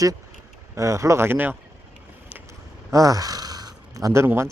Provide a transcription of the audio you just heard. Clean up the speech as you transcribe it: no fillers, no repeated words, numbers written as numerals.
흘러가겠네요. 아, 안 되는구만.